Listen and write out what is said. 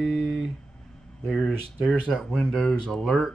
There's that Windows alert.